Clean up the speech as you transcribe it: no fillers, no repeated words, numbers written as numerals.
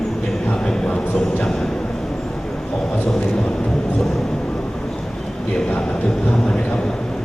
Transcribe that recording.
เป็นภาพแห่งความทรงจำของพระสงฆ์นิกรทุกคน เตรียมภาพบันทึกภาพไว้นะครับ